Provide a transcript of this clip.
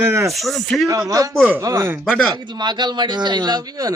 కొంచెం ఫీల్ చెప్పు. బట్ ఇట్లా మాకాలు మాడేసి I love you.